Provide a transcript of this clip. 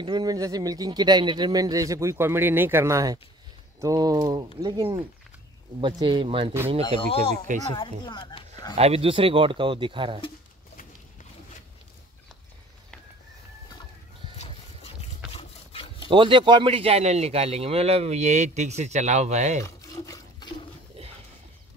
Entertainment जैसे milking kit है, entertainment जैसे कोई कॉमेडी नहीं करना है तो, लेकिन बच्चे मानते नहीं ना कभी कभी, कैसे थे। अभी दूसरे गॉड का वो दिखा रहा है। तो बोलते कॉमेडी चैनल निकालेंगे, मतलब ये ठीक से चलाओ भाई।